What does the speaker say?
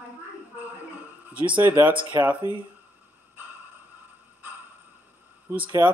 Did you say that's Kathy? Who's Kathy?